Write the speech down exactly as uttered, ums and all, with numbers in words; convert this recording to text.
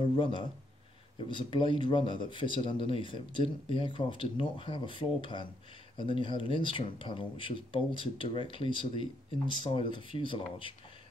Runner. It was a blade runner that fitted underneath. It didn't. The aircraft did not have a floor pan, and then you had an instrument panel which was bolted directly to the inside of the fuselage.